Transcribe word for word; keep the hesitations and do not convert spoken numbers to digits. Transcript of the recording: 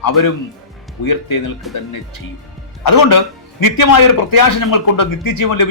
അവരും ഉയർത്തെഴുന്നേൽക്കുക തന്നെ ചെയ്യും. അതുകൊണ്ട് നിത്യമായ ഒരു പ്രത്യാശ നമ്മൾക്കൊണ്ട് നിത്യജീവൻ.